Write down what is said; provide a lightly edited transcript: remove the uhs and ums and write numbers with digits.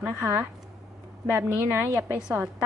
นะคะ แบบนี้นะอย่าไปสอด